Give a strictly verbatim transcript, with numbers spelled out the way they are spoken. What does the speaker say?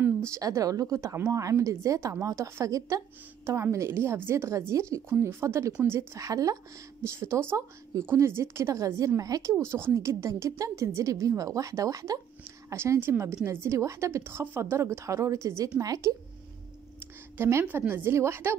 مش قادرة أقول لكم طعمها عامل إزاي، طعمها تحفة جدا. طبعا بنقليها في زيت غزير، يكون يفضل يكون زيت في حله مش في طاسه، ويكون الزيت كده غزير معاكي وسخن جدا جدا. تنزلي بيه واحدة واحدة، عشان انت لما بتنزلي واحدة بتخفض درجه حرارة الزيت معاكي، تمام. فتنزلي واحدة.